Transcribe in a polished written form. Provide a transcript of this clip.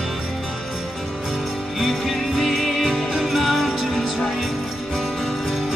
You can make the mountains ring.